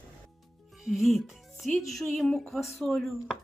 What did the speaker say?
Відціджуємо квасолю.